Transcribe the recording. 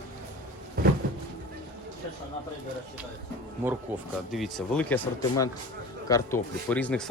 Сейчас она прийде, рассчитается. Морковка. Дивіться, великий асортимент картоплі по різних.